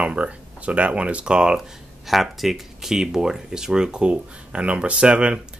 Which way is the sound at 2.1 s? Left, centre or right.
Centre.